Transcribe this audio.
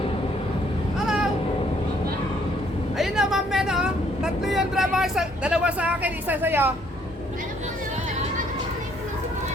Hello! Ayun na, Ma'am Mena, oh. Tatlo yung drama, isa, dalawa sa akin, isa sa'yo.